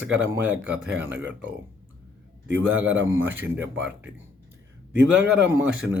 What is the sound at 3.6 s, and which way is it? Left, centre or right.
Speech, right.